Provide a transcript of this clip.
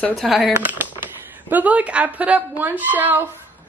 So tired. But look, I put up one shelf.